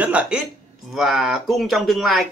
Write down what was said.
Rất là ít và cung trong tương lai.